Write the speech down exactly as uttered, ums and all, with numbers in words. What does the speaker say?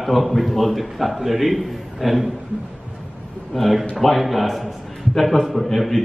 With all the cutlery and uh, wine glasses. That was for every